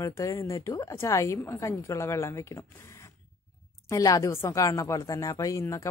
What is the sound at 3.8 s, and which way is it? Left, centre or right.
A woman's voice, left.